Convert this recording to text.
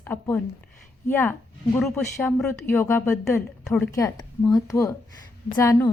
आपण या गुरुपुष्यामृत योगाबद्दल थोडक्यात महत्त्व जाणून.